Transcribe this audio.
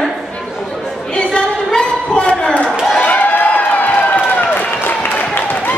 Is out of the red corner.